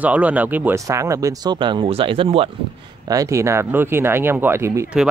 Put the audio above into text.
Rõ luôn là cái buổi sáng là bên shop là ngủ dậy rất muộn. Đấy thì là đôi khi là anh em gọi thì bị thuê.